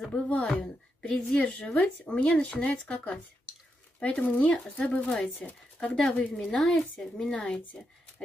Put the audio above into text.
Забываю придерживать, у меня начинает скакать. Поэтому не забывайте, когда вы вминаете,